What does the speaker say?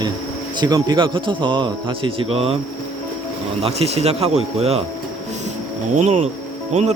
지금 비가 그쳐서 다시 지금 낚시 시작하고 있고요. 오늘.